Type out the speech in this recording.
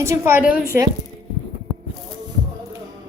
İçin faydalı bir şey.